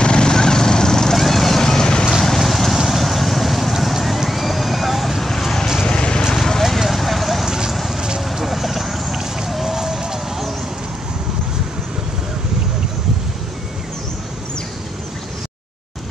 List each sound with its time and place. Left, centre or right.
0.0 s vehicle: left
1.1 s vehicle: centre
1.6 s vehicle: centre
2.0 s vehicle: centre
5.9 s vehicle: left
6.3 s clip-clop: centre
6.6 s a sound: centre
7.4 s vehicle: centre
7.7 s a sound: centre
8.4 s vehicle: centre
9.1 s a sound: centre